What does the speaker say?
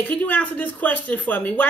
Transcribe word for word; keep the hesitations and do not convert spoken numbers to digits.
Can you answer this question for me? Why